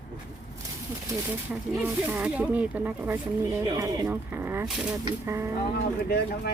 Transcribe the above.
โอเคเด้อค่ะพี่น้องค่ะ คลิปนี้ต้นนักเอาไว้ส่ำนี้เลยค่ะพี่น้องค่ะ สวัสดีค่ะ เอาไปเดินทำไม